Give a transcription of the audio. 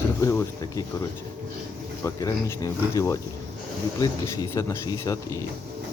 Зробив ось такий, коротше, типа керамічний обігріватель. Дві плитки 60 на 60 і.